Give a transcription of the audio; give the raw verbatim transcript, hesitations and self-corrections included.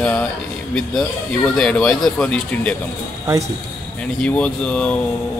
With the he was the advisor for East India Company. I see. And he was.